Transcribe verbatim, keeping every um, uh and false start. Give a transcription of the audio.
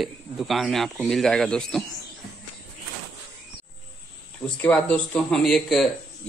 दुकान में आपको मिल जाएगा दोस्तों। उसके बाद दोस्तों हम एक।